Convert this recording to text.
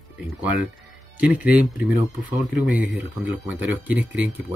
En cual, ¿quiénes creen primero? Por favor, quiero que me respondan en los comentarios, ¿quiénes creen que